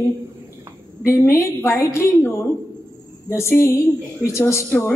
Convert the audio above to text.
They made widely known the saying which was told.